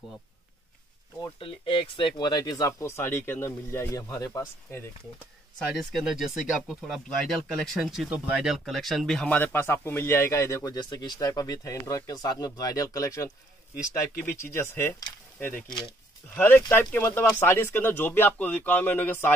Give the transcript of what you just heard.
आप टोटली एक से एक वैरायटीज आपको साड़ी के अंदर मिल जाएगी हमारे पास। ये देखिए साड़ीज के अंदर जैसे कि आपको थोड़ा ब्राइडल कलेक्शन चाहिए तो ब्राइडल कलेक्शन भी हमारे पास आपको मिल जाएगा। ये देखो जैसे कि इस टाइप का with hand work के साथ में ब्राइडल कलेक्शन, इस टाइप की भी चीजें है। ये देखिए हर एक टाइप के मतलब आप साड़ीज के अंदर जो भी आपको रिक्वायरमेंट होगी।